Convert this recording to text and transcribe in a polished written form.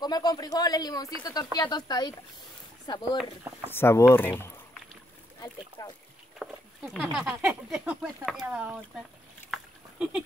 Comer con frijoles, limoncito, tortilla tostadita. Sabor. Sabor. Al pescado.